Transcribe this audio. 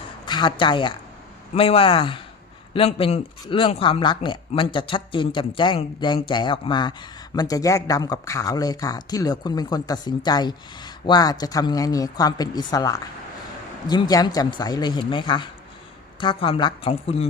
คาใจอะ ไม่ว่า เรื่องเป็นเรื่องความรักเนี่ย มันจะชัดเจนแจ่มแจ้งแดงแจ๋ออกมา มันจะแยกดำกับขาวเลยค่ะ ที่เหลือคุณเป็นคนตัดสินใจ ว่าจะทำยังไงเนี่ยความเป็นอิสระ ยิ้มแย้มแจ่มใสเลยเห็นไหมคะ ถ้าความรักของคุณ